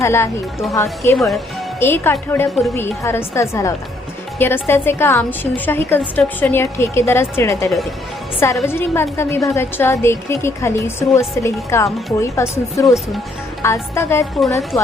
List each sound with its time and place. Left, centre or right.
0.0 s a woman's voice: centre